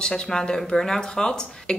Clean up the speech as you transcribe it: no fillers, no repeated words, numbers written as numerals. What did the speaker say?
6 maanden een burn-out gehad. Ik